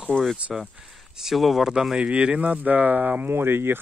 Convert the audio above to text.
Находится село Вардане-Верино. До моря ехать.